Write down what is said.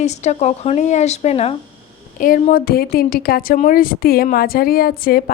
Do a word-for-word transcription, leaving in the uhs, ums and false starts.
টেস্টটা কখনোই আসবে না। এর মধ্যে তিনটি কাঁচামরিচ দিয়ে মাঝারি আছে।